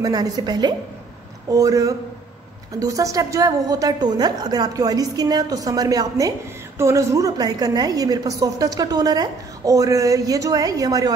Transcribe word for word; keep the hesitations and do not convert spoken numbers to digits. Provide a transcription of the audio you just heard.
बनाने से पहले। और दूसरा स्टेप जो है वो होता है टोनर। अगर आपकी ऑयली स्किन है तो समर में आपने टोनर ज़रूर अप्लाई करना है। ये मेरे पास सॉफ्ट टच का टोनर है और ये जो है ये हमारे।